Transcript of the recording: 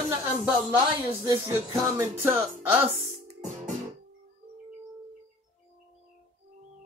Nothing but liars if you're coming to us.